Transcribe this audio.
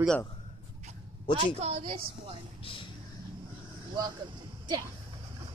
We go. What you call this one? Welcome to death.